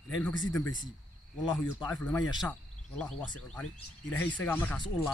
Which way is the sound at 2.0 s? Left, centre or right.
Centre.